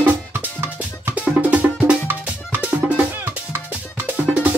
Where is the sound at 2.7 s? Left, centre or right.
Right.